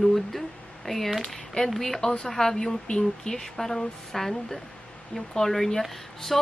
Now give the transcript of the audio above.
Nude. Ayan. And we also have yung pinkish, parang sand, yung color niya.